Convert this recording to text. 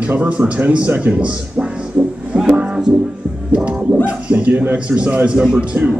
Cover for 10 seconds. Begin exercise number 2.